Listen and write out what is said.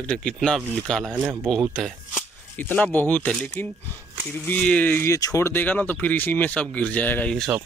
कितना निकाला है ना, बहुत है, इतना बहुत है, लेकिन फिर भी ये छोड़ देगा ना तो फिर इसी में सब गिर जाएगा ये सब।